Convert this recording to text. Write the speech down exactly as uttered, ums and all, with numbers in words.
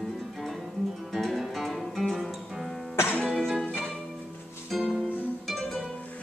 (no speech)